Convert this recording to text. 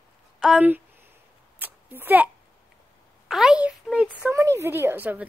I've made so many videos over